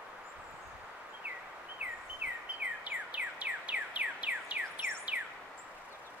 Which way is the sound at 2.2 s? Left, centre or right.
Right.